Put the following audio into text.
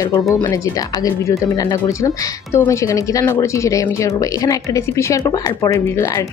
করবো, মানে যেটা আগের ভিডিওতে আমি রান্না করেছিলাম, তো আমি সেখানে কী রান্না করেছি সেটাই আমি শেয়ার করবো। এখানে একটা রেসিপি শেয়ার করবো, আর পরের ভিডিওতে আরেকটা।